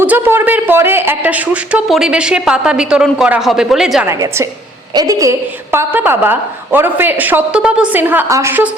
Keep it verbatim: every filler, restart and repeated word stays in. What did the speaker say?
পুজো পর্বের পরে একটা সুষ্ঠু পরিবেশে পাতা বিতরণ করা হবে বলে জানা গেছে। এদিকে পাতা বাবা ওরফে সত্যবাবু সিনহা আশ্বস্ত।